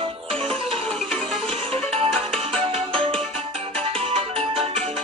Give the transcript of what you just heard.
(no speech)